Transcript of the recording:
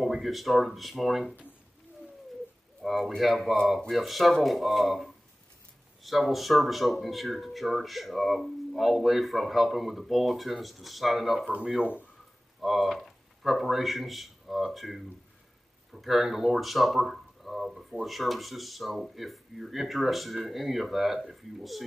Before we get started this morning, we have several service openings here at the church, all the way from helping with the bulletins to signing up for meal preparations to preparing the Lord's Supper before services. So if you're interested in any of that, if you will see